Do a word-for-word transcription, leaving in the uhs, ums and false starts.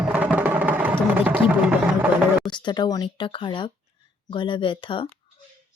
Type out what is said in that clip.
তোমাদের কি বলবো, আমার গলার অবস্থাটাও অনেকটা খারাপ, গলা ব্যথা।